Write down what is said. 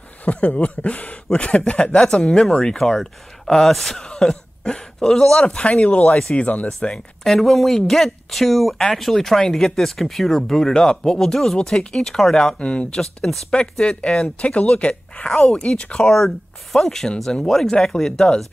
Look at that. That's a memory card. So there's a lot of tiny little ICs on this thing. And when we get to actually trying to get this computer booted up, what we'll do is we'll take each card out and just inspect it and take a look at how each card functions and what exactly it does.